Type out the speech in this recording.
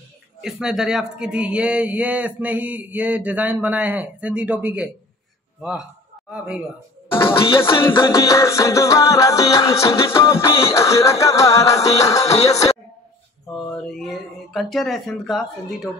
इसने दरियाफ्त की थी, ये इसने ही ये डिज़ाइन बनाए हैं सिंधी टोपी के। वाह वाह भाई वाह। जीए सिंध जीए सिंध वारा जीअन, सिंधी टोपी अजरक वारा जीअन, जीए। और ये कल्चर है सिंध का, सिंधी टोपी।